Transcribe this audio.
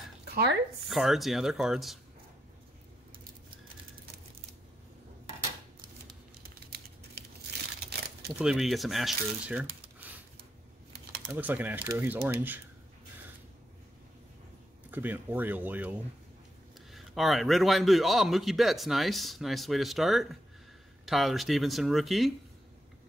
Cards? Cards, yeah, they're cards. Hopefully we get some Astros here. That looks like an Astro. He's orange. Could be an Oriole. All right, red, white, and blue. Oh, Mookie Betts. Nice. Nice way to start. Tyler Stephenson, rookie.